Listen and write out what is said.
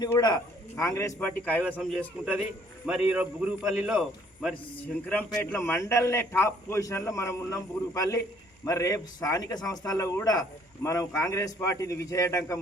కూడా కాంగ్రెస్ పార్టీ కైవసం చేసుకుంటుంది. మరి ఈరోజు బూరుగుపల్లిలో మరి శంకరంపేటలో మండల్నే టాప్ పొజిషన్లో మనం ఉన్నాం బూరుగుపల్లి. మరి రేపు స్థానిక సంస్థల్లో కూడా మనం కాంగ్రెస్ పార్టీని విజయడంకం.